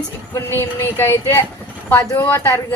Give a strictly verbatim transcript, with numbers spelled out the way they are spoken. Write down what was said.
ఇప్పుడు నేను మీకైతే పదవ తరగతి.